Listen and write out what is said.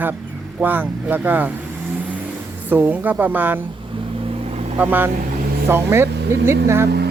ครับ กว้างแล้วก็ สูงก็ประมาณ 2 เมตรนิดๆนะครับ